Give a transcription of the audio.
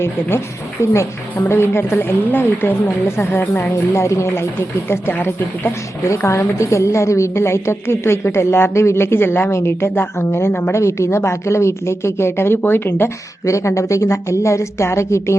വെക്കുന്നത്. പിന്നെ നമ്മുടെ വീടിന്റെ അടുത്തുള്ള എല്ലാ വീട്ടുകാരും നല്ല സഹകരണമാണ്. എല്ലാവരും ഇങ്ങനെ ലൈറ്റൊക്കെ ഇട്ട് സ്റ്റാറൊക്കെ ഇട്ടിട്ട് ഇവരെ കാണുമ്പോഴത്തേക്ക് എല്ലാവരും വീടിന്റെ ലൈറ്റൊക്കെ ഇട്ട് വെക്കട്ടെ എല്ലാവരുടെയും വീട്ടിലേക്ക് ചെല്ലാൻ വേണ്ടിയിട്ട്. ദാ അങ്ങനെ നമ്മുടെ വീട്ടിൽ നിന്ന് ബാക്കിയുള്ള വീട്ടിലേക്കൊക്കെ ആയിട്ട് അവർ പോയിട്ടുണ്ട്. ഇവരെ കണ്ടപ്പോഴത്തേക്കും ദാ എല്ലാവരും സ്റ്റാറൊക്കെ ഇട്ട്.